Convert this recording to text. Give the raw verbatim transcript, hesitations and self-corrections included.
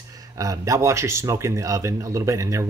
Um, that will actually smoke in the oven a little bit, and they're